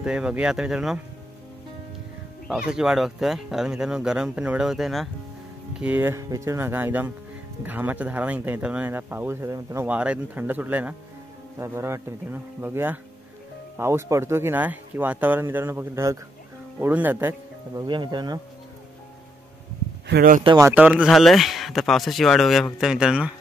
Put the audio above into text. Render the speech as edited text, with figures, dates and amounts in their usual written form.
ते बघूया आता मित्रांनो, पावसाची वाट बघतोय, कारण मित्रांनो गरम पण एवढं होतं आहे ना की विचारू नका, एकदम घामाच्या धारा निघतात मित्रांनो. आता पाऊस आहे मित्रांनो, वारा एकदम थंड सुटलाय ना, तर बरं वाटतं मित्रांनो. बघूया पाऊस पडतो की नाही, की वातावरण मित्रांनो फक्त ढग उडून जात आहेत. तर बघूया मित्रांनो, इकडे बघता वातावरण तर झालं आहे, आता पावसाची वाट बघूया फक्त मित्रांनो.